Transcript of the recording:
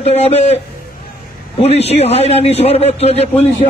ভাবে পুলিশি হয়রানি, সর্বত্র যে পুলিশি।